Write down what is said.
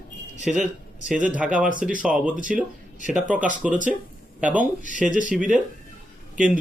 সে যে ঢাকা ভার্সিটির সভাপতি ছিল সেটা প্রকাশ করেছে এবং সে যে শিবিরের কেন্দ্রীয়।